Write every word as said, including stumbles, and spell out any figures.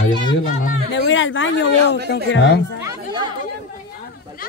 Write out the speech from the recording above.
Yo me dio la mano. Me voy a ir al baño, vos. Tengo que ir a ¿Ah? revisar.